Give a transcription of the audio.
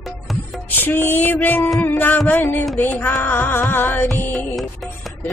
Shri Vrindavan Bihari.